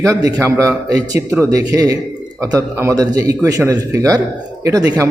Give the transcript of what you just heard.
দেখে আমরা এই চিত্র দেখে, অর্থাৎ আমাদের যে ইকুয়েশনের ফিগার, এটা দেখে।